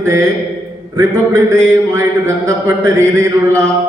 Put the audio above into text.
Republic ഡേയുമായിട്ട് ബന്ധപ്പെട്ട രീതിയിലുള്ള.